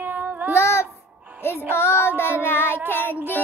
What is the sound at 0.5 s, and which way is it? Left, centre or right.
Child singing, left.